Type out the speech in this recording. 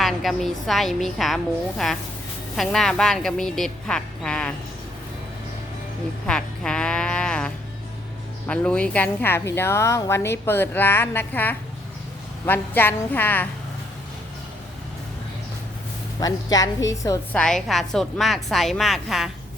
านก็มีไส้มีขาหมูค่ะ ทางหน้าบ้านก็มีเด็ดผักค่ะ มีผักค่ะ มาลุยกันค่ะพี่น้อง วันนี้เปิดร้านนะคะ วันจันทร์ค่ะ วันจันทร์ที่สดใสค่ะ สดมากใสมากค่ะ